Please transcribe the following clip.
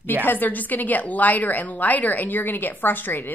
Because they're just going to get lighter and lighter and you're going to get frustrated.